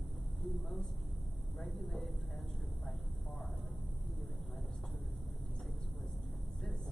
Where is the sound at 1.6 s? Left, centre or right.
Centre.